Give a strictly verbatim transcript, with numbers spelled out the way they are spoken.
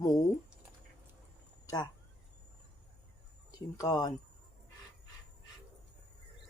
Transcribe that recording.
หมู จ้ะ ชิมก่อน